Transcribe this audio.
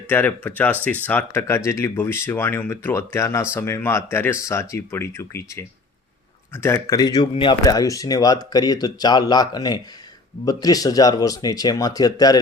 અત્યારે 50થી 60% જેટલી ભવિષ્યવાણીઓ મિત્રો અત્યારના સમયમાં અત્યારે સાચી પડી ચૂકી છે. અત્યારે કલિયુગની આપણે આયુષ્યની વાત કરીએ તો 4,32,000 વર્ષની છે. એમાંથી અત્યારે